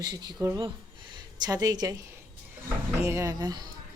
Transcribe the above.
বসে কী করবো, ছাদেই যাই গিয়ে।